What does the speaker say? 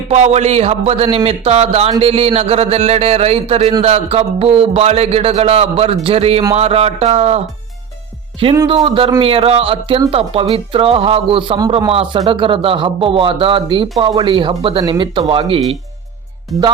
ದೀಪಾವಳಿ ಹಬ್ಬದ ನಿಮಿತ್ತ ದಾಂಡೇಲಿ ನಗರದೆಲ್ಲೆಡೆ ರೈತರಿಂದ ಕಬ್ಬು, ಬಾಳೆಗಿಡಗಳ ಭರ್ಜರಿ ಮಾರಾಟ. ಹಿಂದೂ ಧರ್ಮೀಯರ ಅತ್ಯಂತ ಪವಿತ್ರ ಹಾಗೂ ಸಂಭ್ರಮ ಸಡಗರದ ಹಬ್ಬವಾದ ದೀಪಾವಳಿ ಹಬ್ಬದ ನಿಮಿತ್ತವಾಗಿ.